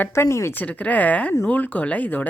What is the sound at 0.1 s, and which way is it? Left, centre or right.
Speech, left.